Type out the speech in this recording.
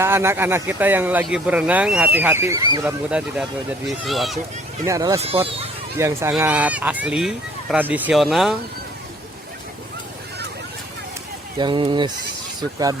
Anak-anak kita yang lagi berenang, hati-hati, mudah-mudahan tidak terjadi sesuatu. Ini adalah spot yang sangat asli, tradisional, yang suka.